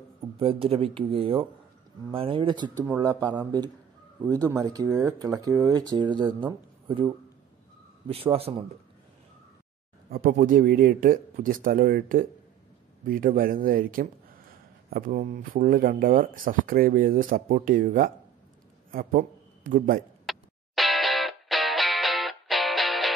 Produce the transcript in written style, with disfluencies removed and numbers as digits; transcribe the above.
ഉപദ്രവിക്കുകയോ മനയുടെ ചുറ്റുമുള്ള പറമ്പിൽ ഉഴുതുമറിക്കുകയോ കിളയ്ക്കുകയോ ചെയ്യരുതെന്നും ഒരു വിശ്വാസമുണ്ട്. അപ്പോൾ പുതിയ വീഡിയോ ഇട്ട് പുതിയ സ്ഥലമായിട്ട് വീണ്ടും വരുന്നതായിരിക്കും. അപ്പം ഫുള്ള് കണ്ടവർ സബ്സ്ക്രൈബ് ചെയ്ത് സപ്പോർട്ട് ചെയ്യുക. അപ്പം ഗുഡ് ബൈ.